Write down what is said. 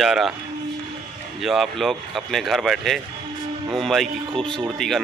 नज़ारा जो आप लोग अपने घर बैठे मुंबई की खूबसूरती का।